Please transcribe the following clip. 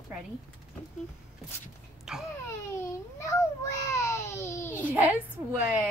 Ready? Hey, no way! Yes way!